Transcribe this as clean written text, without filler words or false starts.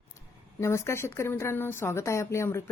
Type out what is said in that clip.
नमस्कार शेतकरी मित्रांनो, स्वागत आहे आपले अमृत.